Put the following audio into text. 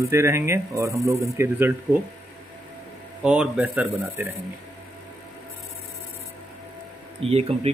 मिलते रहेंगे और हम लोग इनके रिज़ल्ट को और बेहतर बनाते रहेंगे। ये कंप्लीट।